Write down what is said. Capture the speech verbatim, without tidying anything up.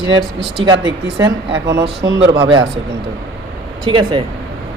ইঞ্জিনের স্টিকার দেখতেছেন, এখনও সুন্দরভাবে আছে কিন্তু, ঠিক আছে।